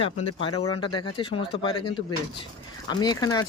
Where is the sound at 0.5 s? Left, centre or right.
Left.